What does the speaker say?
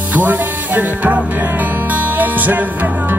Kolik těch proměn přede mnou.